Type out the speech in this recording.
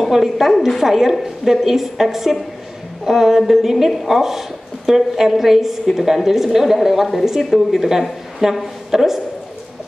Cosmopolitan desire that is exceed the limit of birth and race gitu kan. Jadi sebenarnya udah lewat dari situ gitu kan. Nah, terus.